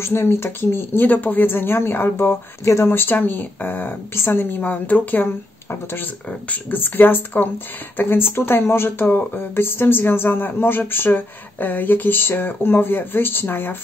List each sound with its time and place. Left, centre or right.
0.0 s speech: left
2.9 s speech: left